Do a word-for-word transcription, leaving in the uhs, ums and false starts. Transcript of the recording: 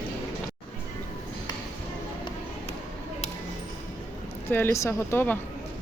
Ти, Аліса, готова?